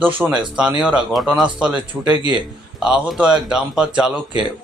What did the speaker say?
শুনে স্থানীয়রা ঘটনাস্থলে ছুটে গিয়ে আহত এক ডাম্পার চালককে